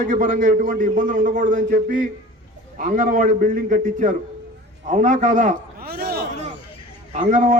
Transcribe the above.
ఆరోగ్యపరంగా ఎటువంటి ఇబ్బందులు ఉండకూడదని చెప్పి అంగన్వాడీ బిల్డింగ్ కట్టించారు. అవునా కాదా? అంగన్వాడీ.